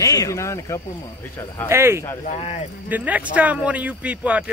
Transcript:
59 a couple of months. Hey, the next time one of you people out there